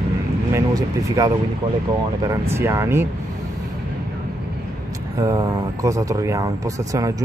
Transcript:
Menu semplificato, quindi con le icone per anziani. Cosa troviamo? Impostazione.